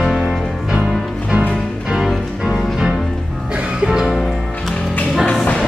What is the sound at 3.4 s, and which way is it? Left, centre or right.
Music, right.